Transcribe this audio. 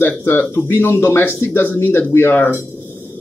That to be non-domestic doesn't mean that we are.